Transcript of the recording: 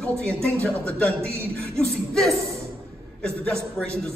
And danger of the done deed. You see, this is the desperation.